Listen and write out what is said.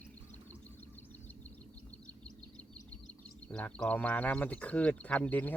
เวลากอมานะมันจะคืดคันดิน